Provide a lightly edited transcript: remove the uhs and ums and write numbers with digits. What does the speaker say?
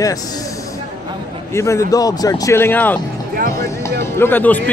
Yes. Even the dogs are chilling out. Look at those people.